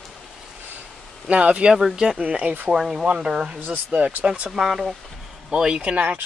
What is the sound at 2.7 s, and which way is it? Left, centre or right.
Speech, centre.